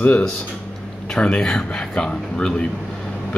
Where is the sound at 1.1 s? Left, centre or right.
Centre.